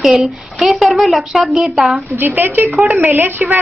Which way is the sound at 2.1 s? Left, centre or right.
Right.